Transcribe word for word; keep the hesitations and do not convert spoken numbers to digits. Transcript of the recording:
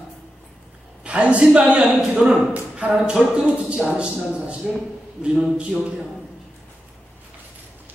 반신반의하는 기도는 하나님 절대로 듣지 않으신다는 사실을 우리는 기억해야 합니다.